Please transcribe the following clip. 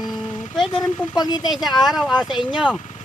Pwede rin pong pagita isang araw sa inyo.